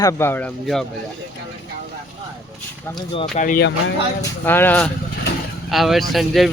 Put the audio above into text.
બાવડામાં જો બધા. તમે જો કાલી અમારે. અને હવે સંજય.